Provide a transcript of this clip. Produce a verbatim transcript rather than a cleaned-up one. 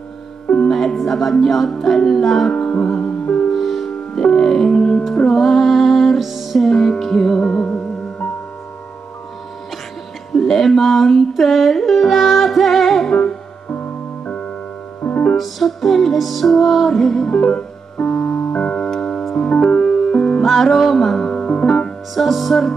Mezza pagnotta e l'acqua dentro al secchio. Le mantellate so delle suore, ma Roma so.